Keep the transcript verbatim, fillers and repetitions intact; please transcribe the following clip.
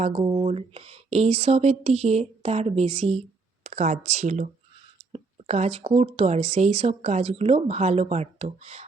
ছাগল এইসবের দিকে তার বেশি কাজ ছিল, কাজ করতো আর সেই সব কাজগুলো ভালো পারতো।